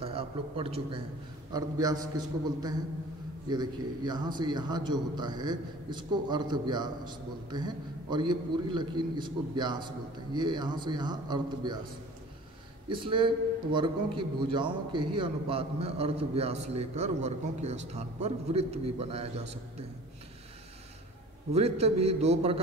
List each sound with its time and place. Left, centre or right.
0.0 s a man's voice: centre
3.4 s a man's voice: centre
12.8 s a man's voice: centre
21.5 s a man's voice: centre